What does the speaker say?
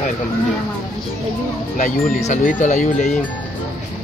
A ver, ¿cómo se llama? La Yuli. La Yuli, saludito a la Yuli ahí.